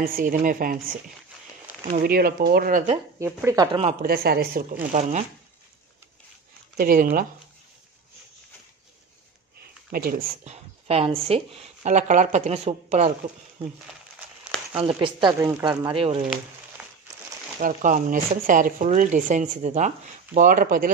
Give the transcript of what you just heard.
Fancy, இதுவுமே fancy. நம்ம வீடியோவில் போடுறது எப்படி காட்டுறோமோ அப்படி தான் சாரீஸ் இருக்கும். இங்கே பாருங்கள், தெரியுதுங்களா? மெட்டீரியல்ஸ் ஃபேன்சி, நல்லா கலர் பார்த்தீங்கன்னா சூப்பராக இருக்கும். அந்த பிஸ்தா க்ரீன் கலர் மாதிரி ஒரு colour combination. Saree full designs இதுதான். பார்டர் பகுதியில்.